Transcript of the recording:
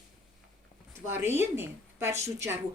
Тварини, в першу чергу,